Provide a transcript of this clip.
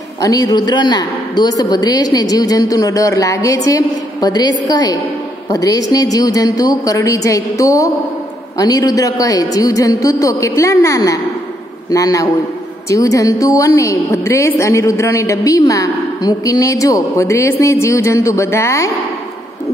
અનિરુદ્ધના દોસ્ત ભદ્રેશને જીવજંતુનો ડર લાગે છે. ભદ્રેશ કહે, ભદ્રેશને જીવજંતુ કરડી જાય તો? અનિરુદ્ધ કહે, જીવજંતુ તો કેટલા નાના નાના હોય. જીવજંતુઓને ભદ્રેશ અનિરુદ્ધની ડબ્બીમાં મૂકીને જો. ભદ્રેશને જીવજંતુ બધાય.